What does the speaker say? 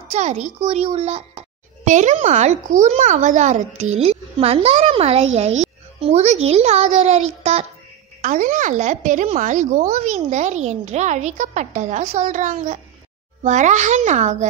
ஆச்சாரி கூறியுள்ளார். பெருமாள் கூர்ம அவதாரத்தில் மந்தார மலையை முதுகில் ஆதரித்தார். அதனால பெருமாள் கோவிந்தர் என்று அழைக்கப்பட்டதா சொல்றாங்க. வராகனாக.